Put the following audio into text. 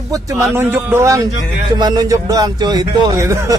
Cuma nunjuk doang, cuma nunjuk doang cuy itu gitu.